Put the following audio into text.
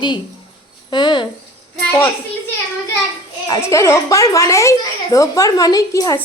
হ্যাঁ, আজকে রোববার মানেই কি হয়?